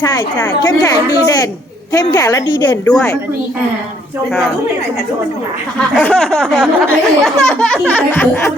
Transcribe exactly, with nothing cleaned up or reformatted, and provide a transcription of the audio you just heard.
ใช่ใช่เข้มแข็งดีเด่น เข้มแข็งและดีเด่นด้วย ขอบคุณค่ะ ค่ะ ถ่ายรูปไว้เลยที่ระลึก